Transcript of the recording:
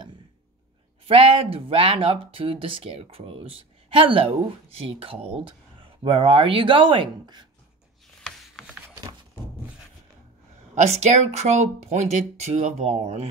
Fred ran up to the scarecrows. "Hello," he called. "Where are you going?" A scarecrow pointed to a barn.